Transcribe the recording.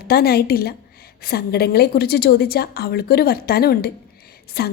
നിർത്താനായിട്ടില്ല. സങ്കടങ്ങളെക്കുറിച്ച് ചോദിച്ചാൽ അവൾക്കൊരു വർത്താനമുണ്ട്.